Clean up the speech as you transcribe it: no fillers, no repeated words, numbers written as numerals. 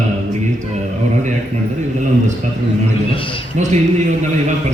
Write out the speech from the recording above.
ಹುಡುಗಿ. ಅವ್ರು already act ಮಾಡಿದ್ದಾರೆ. ಇವರೆಲ್ಲ ಒಂದಷ್ಟು ಪಾತ್ರಗಳು ಮಾಡಿದ್ದಾರೆ. ಮೋಸ್ಟ್ಲಿ ಇಲ್ಲಿ ಇವ್ರನ್ನೆಲ್ಲ ಇವಾಗ.